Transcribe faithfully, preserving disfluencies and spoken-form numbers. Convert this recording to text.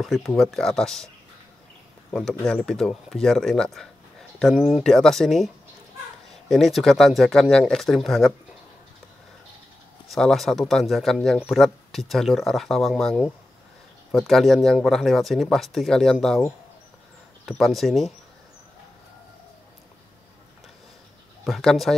Ribu watt ke atas untuk nyalip itu biar enak. Dan di atas ini, ini juga tanjakan yang ekstrim banget. Salah satu tanjakan yang berat di jalur arah Tawangmangu. Buat kalian yang pernah lewat sini pasti kalian tahu depan sini. Bahkan saya